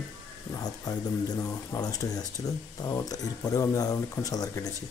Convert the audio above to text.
হাত পা একদম যেন নষ্ট হয়ে আসছিলো। তাও এরপরেও আমি আরও অনেকক্ষণ সাঁতার কেটেছি।